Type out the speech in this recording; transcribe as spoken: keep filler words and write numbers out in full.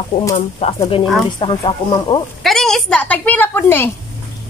Ako, ma'am. Taas na gani ang listahan sa ako, ma'am, oh. Kaning isda, tagpila pud ni?